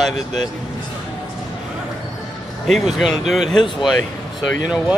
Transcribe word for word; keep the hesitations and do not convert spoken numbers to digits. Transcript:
Decided that he was gonna do it his way. So you know what?